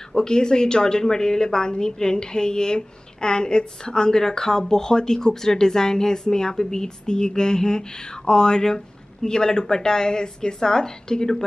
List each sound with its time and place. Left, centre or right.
0.1 s a woman's voice: centre